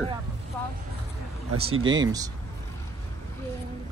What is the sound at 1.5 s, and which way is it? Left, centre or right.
Speech, right.